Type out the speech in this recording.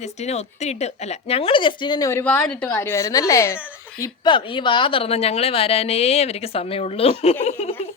ജസ്റ്റിനെ ഒത്തിരി ഇട്ട്, അല്ല, ഞങ്ങൾ ജസ്റ്റിനെ ഒരുപാട് ഇട്ട് വാരുമായിരുന്നല്ലേ? ഇപ്പം ഈ വാ തുറന്ന ഞങ്ങളെ വരാനേ അവർക്ക് സമയമുള്ളൂ.